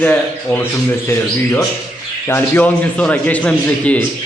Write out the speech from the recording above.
Oluşum gösteriyor, büyüyor. Yani bir 10 gün sonra geçmemizdeki.